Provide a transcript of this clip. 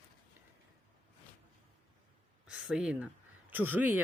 Сина. Чужие.